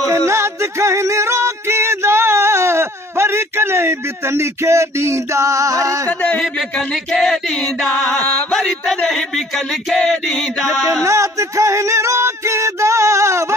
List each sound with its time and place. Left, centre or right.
0.1 s music: right
6.0 s a sound: left
6.9 s music: centre
8.5 s a sound: centre
9.0 s music: centre
11.1 s music: right